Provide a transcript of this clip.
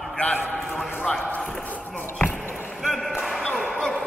You got it. You're doing it right. Come on. London, go, focus.